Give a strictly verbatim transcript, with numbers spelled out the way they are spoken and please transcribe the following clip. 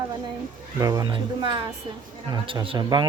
বাবা নাই। বাবা নাই। শুধু মা আছে। আচ্ছা আচ্ছা, বাংলা।